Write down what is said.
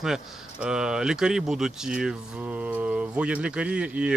Лікарі будуть і воєнлікарі, і